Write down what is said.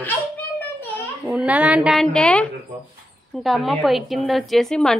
ఉన్నదంట అంటే ఇంకా అమ్మ పొయ్యి కింద వచ్చేసి మంట.